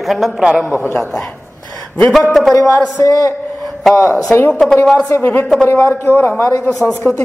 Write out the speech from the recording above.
खंडन प्रारंभ हो जाता है। विभक्त परिवार से, संयुक्त परिवार से विभक्त परिवार की ओर हमारी जो संस्कृति।